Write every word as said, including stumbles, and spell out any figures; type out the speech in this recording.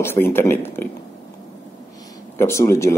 Și pe internet. Capsule.